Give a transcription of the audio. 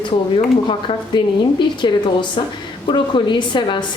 Oluyor. Muhakkak deneyin. Bir kere de olsa brokoliyi seven.